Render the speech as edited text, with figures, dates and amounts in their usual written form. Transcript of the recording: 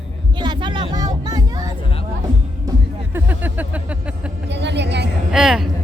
อีหลานสาวเรามาเอามาเยอะ เรียกเงินเรียกไง เออ